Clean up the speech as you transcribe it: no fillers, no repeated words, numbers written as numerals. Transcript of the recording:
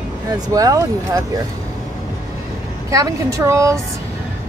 As well, you have your cabin controls.